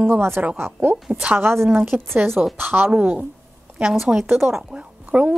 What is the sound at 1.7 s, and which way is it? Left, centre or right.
Speech, right.